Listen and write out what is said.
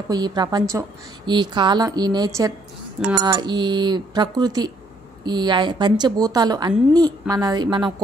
ఈ ప్రపంచం, ఈ కాలం, ఈ నేచర్, ఈ ప్రకృతి, ఈ పంచభూతాలు అన్నీ మనం.